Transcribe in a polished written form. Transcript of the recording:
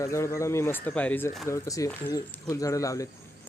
जवळ बघा, मी मस्त पायरी जवळ कशी ही फुलझाडं लावलेत.